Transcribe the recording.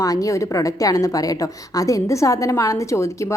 വാങ്ങിയ ഒരു പ്രൊഡക്റ്റ് ആണെന്ന് പറയട്ടോ. അതെന്ത് സാധനമാണെന്ന് ചോദിക്കുമ്പോൾ.